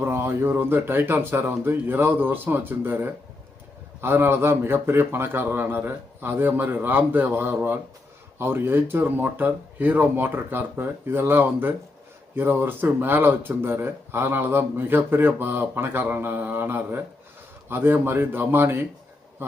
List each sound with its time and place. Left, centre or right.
0.0 s speech: right